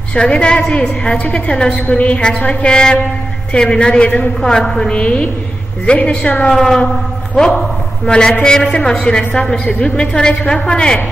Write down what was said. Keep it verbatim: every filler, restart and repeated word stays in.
شاگرد عزیز، هرچی که تلاش کنی، هرچی که تمرینات یه کار کنی، ذهن شما خب مالت مثل ماشین حساب می‌شه، زود می‌تونه چیکار کنه؟